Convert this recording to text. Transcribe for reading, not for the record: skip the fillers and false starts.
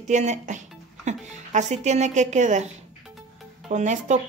Así tiene que quedar. Con esto.